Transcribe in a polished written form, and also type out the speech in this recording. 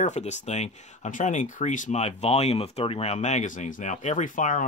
For this thing, I'm trying to increase my volume of 30-round magazines. Now, every firearm